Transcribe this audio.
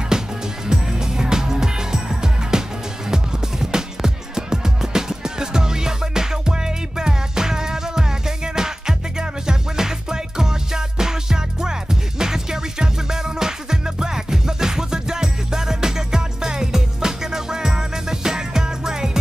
The story of a nigga way back when I had a lack, hanging out at the gambling shack when niggas play car shot, pool shot, crap. Niggas carry straps and bet on horses in the back. Now this was a day that a nigga got faded, fucking around and the shack got raided.